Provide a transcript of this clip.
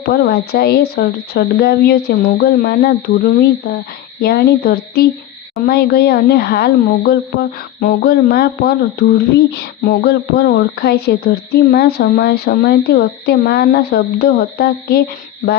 પર વાચાએ સળગાવ્યો છે. મોગલ માના ધૂળયાણી ધરતી સમાઈ ગયા અને હાલ મોગલ મા પર ધૂળવી મોગલ પર ઓળખાય છે. ધરતી માં સમાતી વખતે મા ના શબ્દો હતા કે.